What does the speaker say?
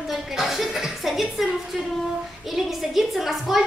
Только решит, садиться ему в тюрьму или не садиться, насколько.